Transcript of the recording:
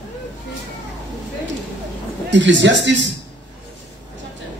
Ecclesiastes.